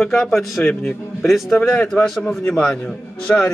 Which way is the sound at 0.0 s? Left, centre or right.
Centre.